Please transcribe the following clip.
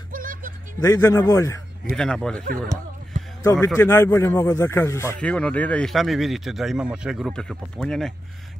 Da ide na bolje. Ide na bolje, sigurno. To bi ti najbolje mogao da kažeš. Pa sigurno da ide i sami vidite da imamo sve grupe su popunjene.